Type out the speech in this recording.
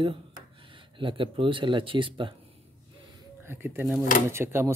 La que produce la chispa. Aquí tenemos donde checamos.